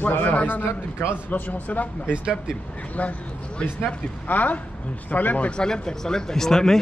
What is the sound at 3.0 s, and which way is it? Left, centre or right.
Speech, left.